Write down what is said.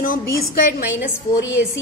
B square minus 4ac.